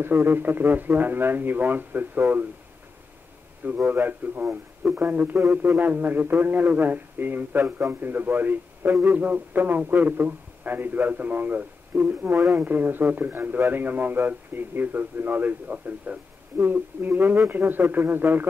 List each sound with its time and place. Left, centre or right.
0.0 s speech: right
3.6 s a man's voice: right